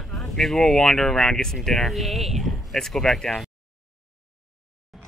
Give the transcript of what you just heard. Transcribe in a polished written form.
Maybe we'll wander around, get some dinner. Yeah. Let's go back down.